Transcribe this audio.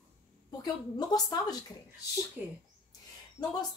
Porque eu não gostava de crente. Por quê? Não gostava.